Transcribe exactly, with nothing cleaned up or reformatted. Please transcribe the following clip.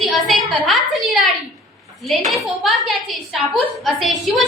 असे तऱ्हाच निराळी, लेणे सौभाग्याचे शाबूत असे शिव.